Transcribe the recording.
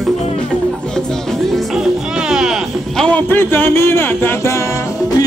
Ah, a wan pita mi na tata.